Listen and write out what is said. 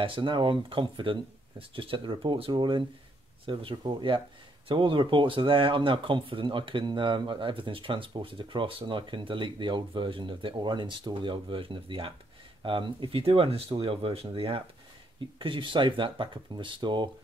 So now I'm confident. Let's just check the reports are all in. Service report, yeah. So all the reports are there. I'm now confident I can, everything's transported across, and I can delete the old version of the, or uninstall the old version of the app. If you do uninstall the old version of the app, because you've saved that backup and restore,